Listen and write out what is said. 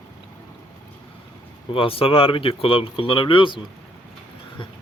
Bu WhatsApp'ı harbi kullanabiliyoruz mu?